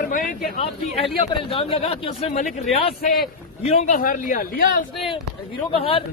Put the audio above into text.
फरमाएं कि आपकी अहलिया पर इल्जाम लगा कि उसने मलिक रियाज से हीरो का हार लिया उसने हीरो का हार।